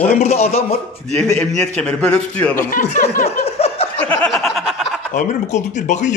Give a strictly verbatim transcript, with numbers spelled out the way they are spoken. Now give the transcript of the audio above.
Oğlum burada adam var. Diğeri de emniyet kemeri böyle tutuyor adamı. Amirim bu koltuk değil. Bakın.